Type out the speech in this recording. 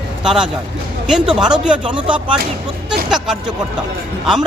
তারা যায়। কিন্তু ভারতীয় জনতা পার্টির প্রত্যেকটা কার্যকর্তা আমরা।